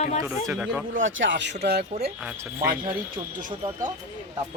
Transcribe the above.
কিন্তু রয়েছে দেখো। গুলো আছে 800 টাকা করে। আচ্ছা, মাঝারি 1400 টাকা, তারপর।